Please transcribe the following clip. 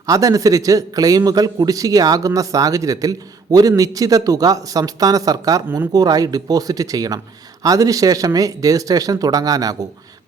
അതനുസരിച്ച് ക്ലെയിമുകൾ കുടിശ്ശികയാകുന്ന സാഹചര്യത്തിൽ ഒരു നിശ്ചിത തുക സംസ്ഥാന സർക്കാർ മുൻകൂറായി ഡിപ്പോസിറ്റ് ചെയ്യണം. അതിനുശേഷമേ രജിസ്ട്രേഷൻ തുടങ്ങാനാകൂ.